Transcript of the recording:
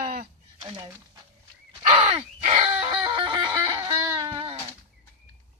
Oh no.